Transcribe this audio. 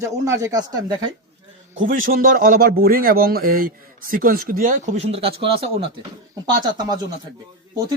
যে ওনার যে কাজটা আমি দেখাই, খুবই সুন্দর all over boring এবং এই সিকোয়েন্স দিয়ে খুবই সুন্দর কাজ করা আছে ওনাতে। 5 হাত নামাজ ওনা থাকবে। প্রতি।